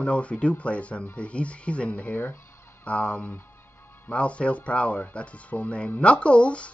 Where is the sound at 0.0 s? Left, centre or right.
Left.